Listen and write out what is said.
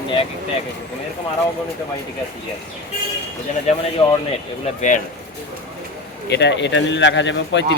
এক একটা এক এক রকম। এরকম আরও অগণিত বাংটিকা সিরিয়াস বুঝলেন। যেমন এই যে অর্নেট, এগুলো ব্যান্ড, এটা এটা নিলে রাখা যাবে 35।